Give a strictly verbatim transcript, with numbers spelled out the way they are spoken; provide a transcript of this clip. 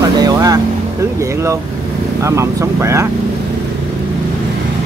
Là đều ha, tướng diện luôn, à, mầm sống khỏe.